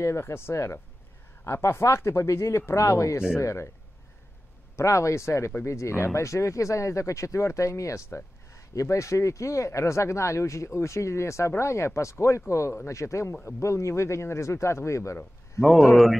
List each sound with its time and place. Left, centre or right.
0.0 s speech: left
4.7 s speech: left
13.6 s speech: left
15.9 s speech: centre